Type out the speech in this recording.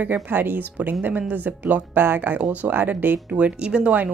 Burger patties, putting them in the Ziploc bag. I also add a date to it, even though I know